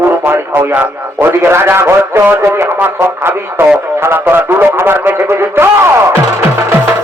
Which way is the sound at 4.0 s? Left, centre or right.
Right.